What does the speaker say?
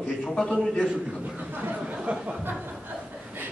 개 족같은 놈이 됐을 기다 뭐야.